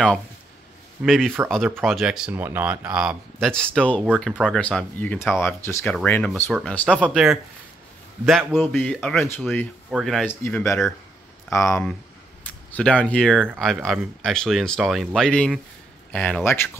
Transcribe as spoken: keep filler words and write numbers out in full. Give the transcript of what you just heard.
Know, maybe for other projects and whatnot. Uh, that's still a work in progress. I'm, you can tell I've just got a random assortment of stuff up there that will be eventually organized even better. Um, so down here, I've, I'm actually installing lighting and electrical.